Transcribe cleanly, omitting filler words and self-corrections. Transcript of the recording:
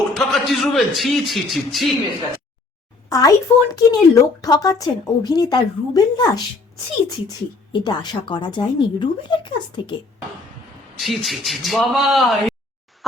ঠকাচ্ছিস রুবেল, ছি ছি ছি ছি। আইফোন কিনে লোক ঠকাচ্ছেন অভিনেতা রুবেল দাস, ছি ছি ছি, এটা আশা করা যায়নি রুবেলের কাছ থেকে। ছি ছি ছি ছি। বাবা।